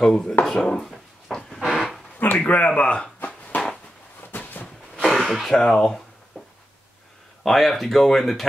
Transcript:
COVID, so let me grab a paper towel. I have to go into